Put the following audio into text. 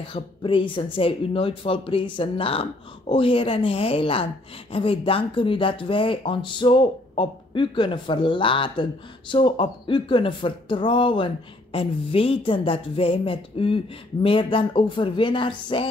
Geprezen zij u nooit volprezen naam, o Heer en Heiland. En wij danken u dat wij ons zo op u kunnen verlaten, zo op u kunnen vertrouwen en weten dat wij met u meer dan overwinnaars zijn.